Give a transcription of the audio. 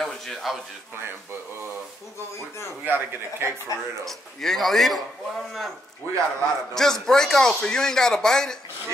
I was just playing, but Who gonna eat them? We gotta get a cake for real though. You ain't gonna eat them? Well, I'm not. We got a lot of donuts. Just break off it. You ain't gotta bite it.